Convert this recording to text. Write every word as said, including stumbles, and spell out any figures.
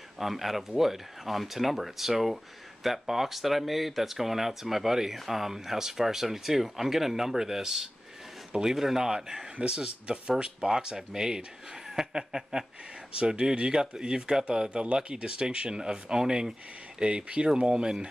um, out of wood um, to number it. So that box that I made that's going out to my buddy, um, House of Fire seventy-two, I'm gonna number this. Believe it or not, this is the first box I've made. So dude, you got the, you've got the, the lucky distinction of owning a Peter Mollman.